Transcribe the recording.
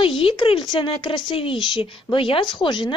Мої крильця найкрасивіші, бо я схожий на